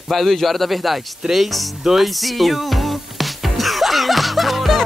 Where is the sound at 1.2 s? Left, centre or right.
Centre.